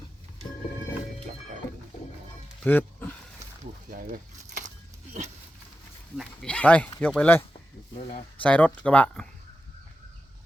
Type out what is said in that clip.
พึบ ใหญ่เลย หนักดิ ไป ยกไปเลย ยกเลยแล้ว ใส่รถกระบะ